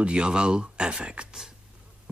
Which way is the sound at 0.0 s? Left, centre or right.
Right.